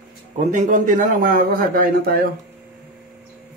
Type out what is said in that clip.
Konting-konti na lang mga kakosa, kain na tayo.